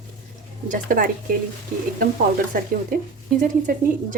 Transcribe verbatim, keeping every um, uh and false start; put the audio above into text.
जास्त बारीक केली की एकदम पावडरसारखी होते. ही जर ही चटणी.